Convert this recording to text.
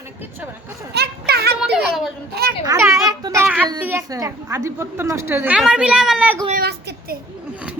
কিচ্ছু হবে না, কিচ্ছু হবে না। একটা হাত দিবে, একটা একটা আধিপত্য নষ্ট হয়ে হাত দিবে যেতেছে। একটা। আধিপত্য নষ্ট হয়ে যেতেছে। আমার বিলাই আমার লাগে ঘুমে মাছ খেতে।